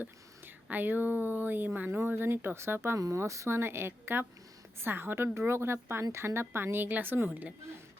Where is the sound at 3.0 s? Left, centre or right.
Right.